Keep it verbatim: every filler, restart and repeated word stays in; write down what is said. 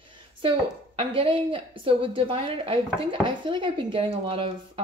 So I'm getting, so with divine, I think, I feel like I've been getting a lot of